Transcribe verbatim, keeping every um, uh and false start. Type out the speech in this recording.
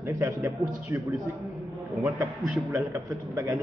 Nèg sa yo se des prostituées politiques. On voit k'ap couché pour l'argent, k'ap fait tout bagay.